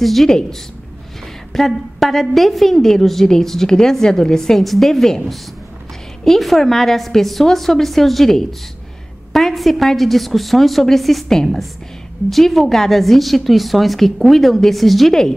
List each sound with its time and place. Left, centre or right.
0.0 s a woman's voice: centre
0.3 s a woman's voice: centre
1.5 s a woman's voice: centre